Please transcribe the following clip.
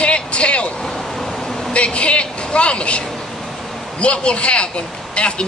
Can't tell you, they can't promise you what will happen after.